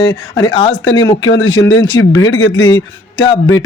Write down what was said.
आणि आज त्यांनी मुख्यमंत्री शिंदेंची भेट घेतली. त्या भेटी.